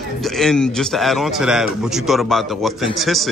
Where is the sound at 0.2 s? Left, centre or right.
Centre.